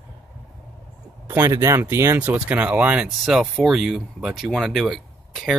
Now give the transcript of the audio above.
Point it down at the end so it's going to align itself for you, but you want to do it carefully.